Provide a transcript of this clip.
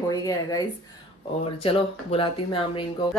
हो ही गया है गाइस। और चलो बुलाती हूँ मैं आमरीन को।